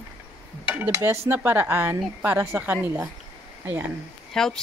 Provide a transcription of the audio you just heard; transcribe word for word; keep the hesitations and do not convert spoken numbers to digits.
The best na paraan para sa kanila. Ayan. Helps.